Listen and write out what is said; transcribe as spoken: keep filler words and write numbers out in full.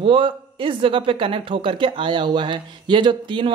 वो इस जगह पे कनेक्ट होकर के आया हुआ है। ये जो तीन।